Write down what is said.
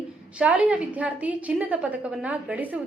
ಶಾಲೆಯ ವಿದ್ಯಾರ್ಥಿ ಚಿನ್ನದ ಪದಕವನ್ನ ಗಳಿಸುವುದು.